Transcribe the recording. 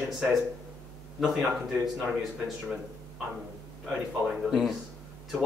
Says, nothing I can do, it's not a musical instrument, I'm only following the lease. To